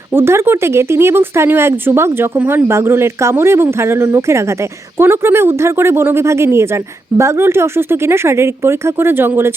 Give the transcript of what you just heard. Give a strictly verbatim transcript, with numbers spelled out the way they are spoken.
উদ্ধার করতে গিয়ে তিনি এবং স্থানীয় এক যুবক জখম হন বাগরোলের কামড়ে এবং ধারালো নখের আঘাতে। কোনো ক্রমে উদ্ধার করে বন বিভাগে নিয়ে যান। বাগরোলটি অসুস্থ কিনা শারীরিক পরীক্ষা করে জঙ্গলে।